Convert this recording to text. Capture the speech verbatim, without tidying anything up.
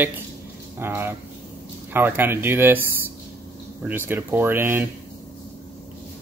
Uh, how I kind of do this, we're just gonna pour it in.